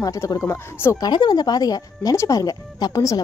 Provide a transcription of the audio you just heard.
மாற்றத்தை கொடுக்குமா. சோ கடந்து வந்த பாதையை நினைச்சு பாருங்க, தப்புன்னு சொல்ல.